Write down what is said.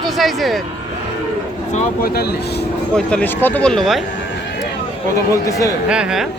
কত চাইছে? 45। 45। কত বললো ভাই? কত বলতেছে? হ্যাঁ হ্যাঁ।